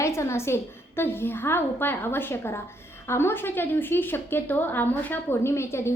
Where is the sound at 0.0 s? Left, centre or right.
Left.